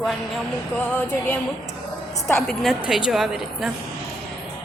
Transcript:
ભગવાનને અમુક જગ્યાએ મૂર્તિ સ્થાપિત નથી થઈ, જો આવી રીતના.